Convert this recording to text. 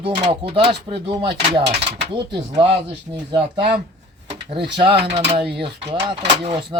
Думав, куди ж придумати ящик. Тут і злазиш нельзя, там рычаг на навіску, а тоді ось на.